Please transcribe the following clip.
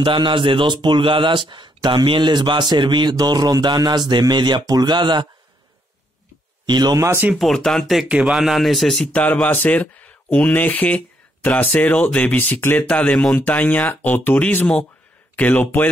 Rondanas de 2 pulgadas, también les va a servir dos rondanas de media pulgada. Y lo más importante que van a necesitar va a ser un eje trasero de bicicleta de montaña o turismo, que lo pueden